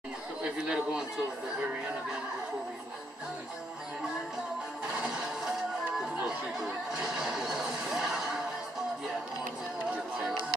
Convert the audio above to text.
If you let it go until the very end again, which will be like January. It's a little cheaper. Yeah. You get the same.